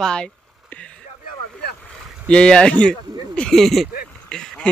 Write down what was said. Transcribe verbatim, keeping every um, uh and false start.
भाई। ये ये।